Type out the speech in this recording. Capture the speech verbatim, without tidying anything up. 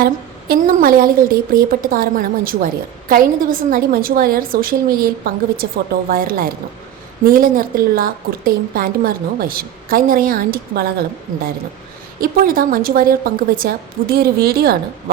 എന്നും മലയാളികളുടെ പ്രിയപ്പെട്ട താരമാണ് മഞ്ജു വാര്യർ. കഴിഞ്ഞ ദിവസം നടി മഞ്ജു വാര്യർ സോഷ്യൽ മീഡിയയിൽ പങ്കുവച്ച ഫോട്ടോ വൈറലായിരുന്നു. നീല നിറത്തിലുള്ള കുർത്തയും പാൻറ്റുമായിരുന്നു വൈഷ്ണവ്. കൈ നിറയെ ആന്റിക് വളകളും ഉണ്ടായിരുന്നു. ഇപ്പോഴിതാ മഞ്ജു വാര്യർ പങ്കുവച്ച പുതിയൊരു വീഡിയോ ആണ്.